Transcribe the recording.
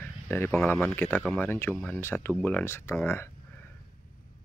Dari pengalaman kita kemarin cuman 1,5 bulan.